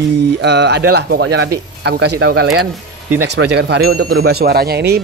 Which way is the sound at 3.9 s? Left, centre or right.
Right.